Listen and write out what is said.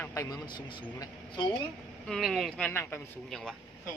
นั่งไปเหมือนมันสูงสูงๆนะ สูง ไม่งงทำไมนั่งไปมันสูงอย่างวะ สู